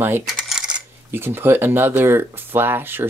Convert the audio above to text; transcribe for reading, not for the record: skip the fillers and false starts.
Mic. You can put another flash or